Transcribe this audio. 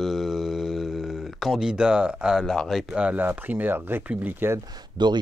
candidat à la primaire républicaine.